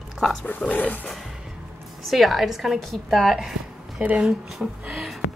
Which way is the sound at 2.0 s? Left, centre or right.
Centre.